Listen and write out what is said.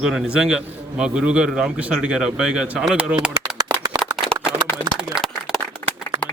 నిజంగా మా గురువు గారు రామకృష్ణారెడ్డి గారి అబ్బాయిగా చాలా గర్వపడతాను. చాలా మంచిగా.